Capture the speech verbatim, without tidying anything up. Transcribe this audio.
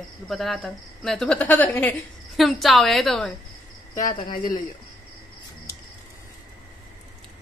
ꯂꯨꯄꯥ ꯇꯔꯥꯇꯪ ꯅ ꯂꯨꯄꯥ ꯇꯔꯥꯇꯪ ꯌꯥꯝ ꯆꯥꯎꯋꯦ ꯍꯥꯏ ꯇꯧꯕꯅꯦ ꯇꯔꯥꯇꯪ ꯍꯥꯏꯖꯤꯜꯂꯛꯏ꯫